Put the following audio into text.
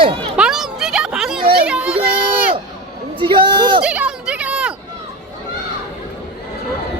바로 움직여, 바로 움직여. 움직여! 움직여! 움직여, 움직여.